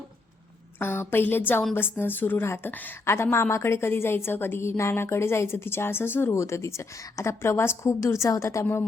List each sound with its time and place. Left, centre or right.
0.8 s a woman's voice: left
8.0 s a woman's voice: left
8.6 s a woman's voice: left